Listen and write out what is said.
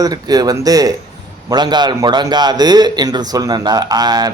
வந்து முழங்கால் முடங்காது என்று சொன்ன.